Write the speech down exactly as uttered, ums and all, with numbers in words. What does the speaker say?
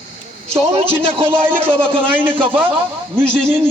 İşte onun için de kolaylıkla bakın aynı kafa müzenin.